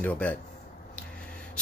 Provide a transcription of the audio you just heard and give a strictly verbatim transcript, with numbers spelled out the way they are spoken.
Into a bed.